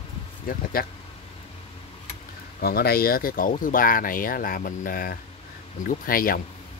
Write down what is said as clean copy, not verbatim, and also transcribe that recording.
Rất là chắc. Còn ở đây cái cổ thứ ba này là mình rút hai vòng.